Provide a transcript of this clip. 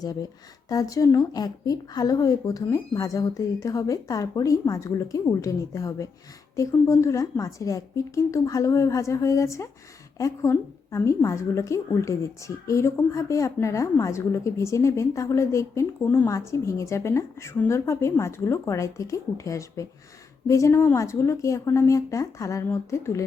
যাবে। তার জন্য এক পিঠ ভালোভাবে প্রথমে ভাজা হতে দিতে হবে, তারপরেই মাছগুলোকে উল্টে নিতে হবে। দেখুন বন্ধুরা, মাছের এক পিঠ কিন্তু ভালোভাবে ভাজা হয়ে গেছে। এখন আমি মাছগুলোকে উল্টে দিচ্ছি। এইরকমভাবে আপনারা মাছগুলোকে ভেজে নেবেন, তাহলে দেখবেন কোনো মাছই ভেঙে যাবে না, সুন্দরভাবে মাছগুলো কড়াই থেকে উঠে আসবে। ভেজে নেওয়া মাছগুলোকে এখন আমি একটা থালার মধ্যে তুলে